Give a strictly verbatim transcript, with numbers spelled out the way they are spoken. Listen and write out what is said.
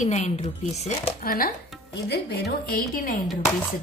Nine rupees. ஆனால் இது வெறும் eighty nine rupees.